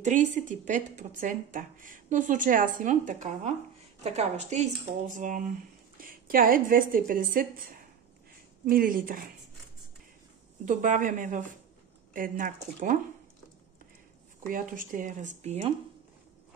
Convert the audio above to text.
35%. Но в случая аз имам такава. Такава ще използвам. Тя е 250 мл. Добавяме в една купа, в която ще я разбия.